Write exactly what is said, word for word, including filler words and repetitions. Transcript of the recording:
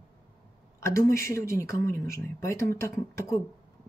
А думающие люди никому не нужны. Поэтому так, такой